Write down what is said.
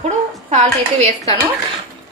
ఇప్పుడు సాల్ట్ అయితే వేస్తాను.